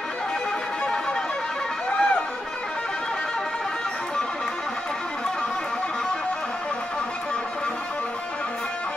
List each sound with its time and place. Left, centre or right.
1.9 s run: left